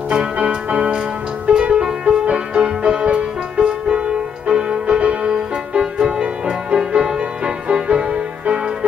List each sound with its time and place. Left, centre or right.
0.5 s music: right